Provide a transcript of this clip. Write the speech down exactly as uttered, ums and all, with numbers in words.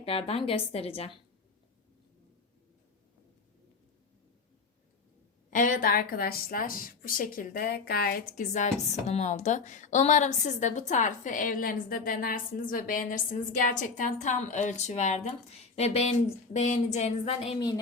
Tekrardan göstereceğim. Evet arkadaşlar, bu şekilde gayet güzel bir sunum oldu. Umarım siz de bu tarifi evlerinizde denersiniz ve beğenirsiniz. Gerçekten tam ölçü verdim ve beğen- beğeneceğinizden eminim.